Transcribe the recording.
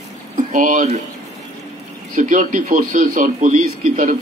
और security forces और police की तरफ।